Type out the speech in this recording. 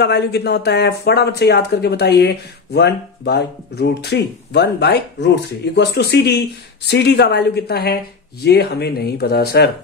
का वैल्यू कितना होता है, फटाफट से याद करके बताइए। 1/√3, 1/√3 equals to CD। CD का वैल्यू कितना है ये हमें नहीं पता सर।